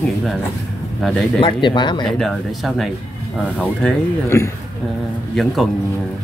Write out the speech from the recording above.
Nghĩ là để đời, để sau này hậu thế vẫn còn.